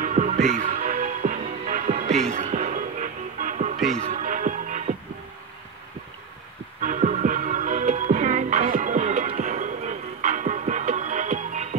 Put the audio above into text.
Peasy. Peasy. Peasy.